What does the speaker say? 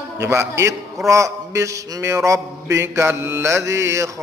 Coba, Iqra bismi rabbikal ladzi.